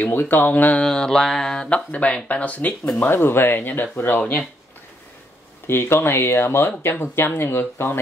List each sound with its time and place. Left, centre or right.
0.0 s speech: left
0.7 s mantra: centre
1.9 s speech: left
3.2 s speech: left
5.7 s speech: left